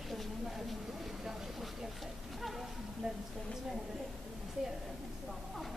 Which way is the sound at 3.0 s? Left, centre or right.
Centre.